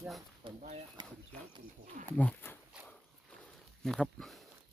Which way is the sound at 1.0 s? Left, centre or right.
Right.